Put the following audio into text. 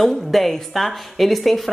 10, tá? Eles têm